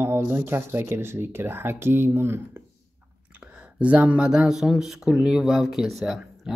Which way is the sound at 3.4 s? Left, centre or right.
Centre.